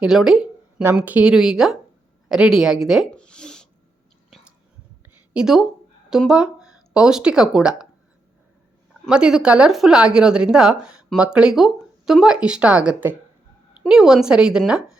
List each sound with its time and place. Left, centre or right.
0.0 s a woman's voice: centre
2.3 s a sound: centre
4.3 s whispering: centre
5.3 s speech: centre
6.6 s a sound: right
6.9 s speech: centre
8.9 s speech: centre